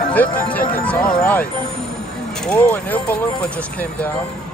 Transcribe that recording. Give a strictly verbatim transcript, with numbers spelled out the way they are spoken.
fifty tickets, all right. Oh, an Oompa Loompa just came down.